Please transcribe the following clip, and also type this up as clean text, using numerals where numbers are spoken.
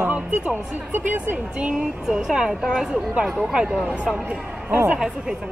然后这种是这边是已经折下来，大概是500多块的商品，但是还是可以。